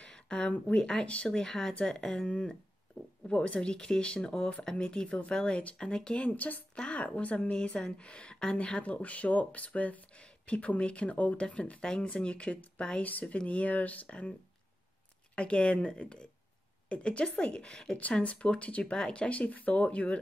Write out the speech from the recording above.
We actually had it in what was a recreation of a medieval village, and again, just that was amazing. And they had little shops with people making all different things, and you could buy souvenirs, and again, it just like it transported you back. You actually thought you were